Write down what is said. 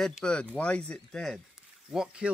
Dead bird, why is it dead? What killed?